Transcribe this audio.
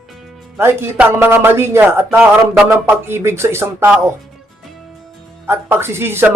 Nakikita ang mga mali niya at nakakaramdam ng pag-ibig sa isang tao at pagsisisi sa